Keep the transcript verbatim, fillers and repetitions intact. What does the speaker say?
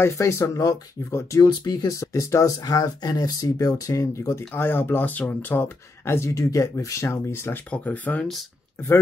Face unlock, you've got dual speakers. This does have N F C built in. You've got the I R blaster on top, as you do get with Xiaomi slash Poco phones. Very